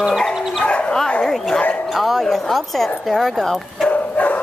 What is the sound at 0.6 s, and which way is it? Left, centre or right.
Bow-wow, centre.